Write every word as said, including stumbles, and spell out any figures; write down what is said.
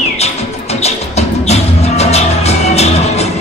(no speech)